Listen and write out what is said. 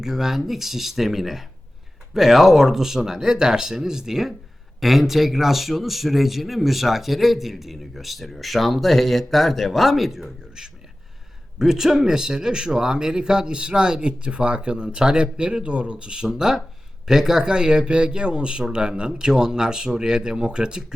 Güvenlik sistemine veya ordusuna ne derseniz deyin entegrasyonu sürecini müzakere edildiğini gösteriyor. Şam'da heyetler devam ediyor görüşmeye. Bütün mesele şu: Amerikan-İsrail ittifakının talepleri doğrultusunda PKK-YPG unsurlarının, ki onlar Suriye Demokratik